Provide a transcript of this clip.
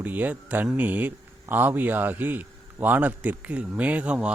தண்ணீர் ஆவியாகி வானத்திற்கு மேகமாக.